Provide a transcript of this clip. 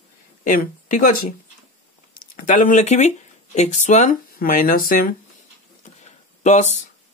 M। ଠିକ ଅଛି, ତାହେଲେ ମୁଁ ଲେଖିବି x1 minus m plus।